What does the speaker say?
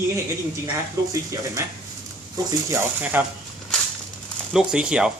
ยิงให้เห็นก็จริงๆนะฮะลูกสีเขียวเห็นไหม ลูกสีเขียวนะครับ ลูกสีเขียว